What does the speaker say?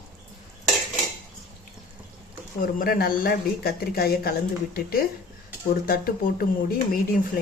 ஒரு முறை நல்லா இப்படி கத்திரிக்காயை கலந்து விட்டுட்டு ஒரு தட்டு போட்டு மூடி மீடியம்.